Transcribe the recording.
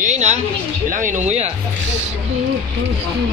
Ngayon ha, kailangan inunguya.